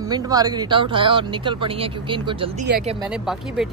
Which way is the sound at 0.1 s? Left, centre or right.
Centre.